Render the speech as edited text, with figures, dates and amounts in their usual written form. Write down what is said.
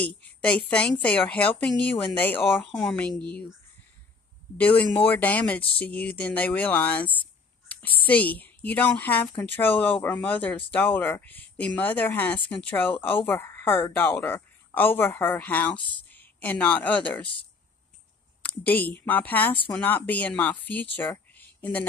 They think they are helping you when they are harming you, doing more damage to you than they realize. C. You don't have control over a mother's daughter. The mother has control over her daughter, over her house, and not others. D. My past will not be in my future. In the